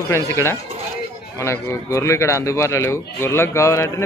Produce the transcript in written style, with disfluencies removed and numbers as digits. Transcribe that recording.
Friends ఇక్కడ మనకు గొర్రెలు ఇక్కడ అందుబాటులో లేవు. గొర్రెలకు కావాలంటే.